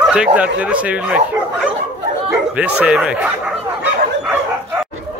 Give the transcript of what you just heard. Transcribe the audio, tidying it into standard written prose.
Tek dertleri sevilmek ve sevmek.